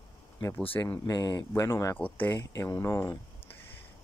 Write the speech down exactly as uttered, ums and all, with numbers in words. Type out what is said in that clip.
Me puse en, me, bueno, me acosté en uno.